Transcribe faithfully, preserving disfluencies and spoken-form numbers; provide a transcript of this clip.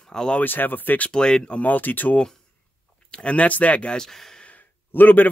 I'll always have a fixed blade, a multi-tool. And that's that, guys. A little bit of